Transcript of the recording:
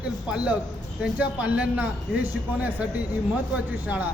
पालक त्यांच्या पाल्यांना हे शिकवण्यासाठी ही महत्त्वाची शाळा.